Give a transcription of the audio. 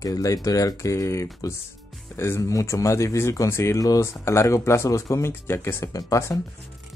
Que es la editorial que pues es mucho más difícil conseguirlos a largo plazo los cómics, ya que se me pasan.